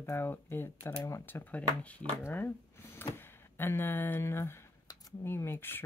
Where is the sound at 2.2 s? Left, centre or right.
Left.